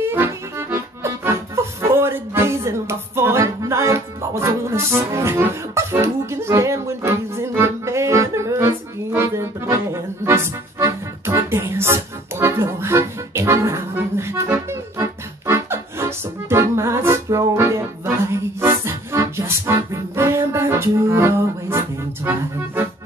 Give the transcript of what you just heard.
For 40 days and for 40 nights, I was on her side. But who can stand when she's in demand? Her schemes and plans. Go dance on the floor and around. So take my strong advice. Just remember to always think twice.